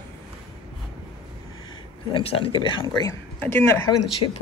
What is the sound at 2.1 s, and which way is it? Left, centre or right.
Speech, centre.